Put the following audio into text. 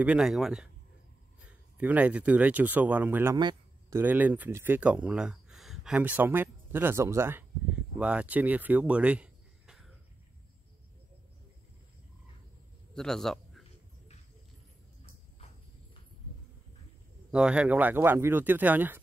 Phía bên này các bạn nhé. Phía bên này thì từ đây chiều sâu vào là 15 m, từ đây lên phía cổng là 26 m, rất là rộng rãi. Và trên cái phía bờ đê rất là rộng. Rồi, hẹn gặp lại các bạn video tiếp theo nhé.